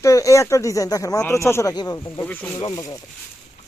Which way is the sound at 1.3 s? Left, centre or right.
Left.